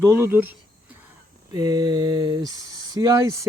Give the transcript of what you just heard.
Doludur. Siyah ise.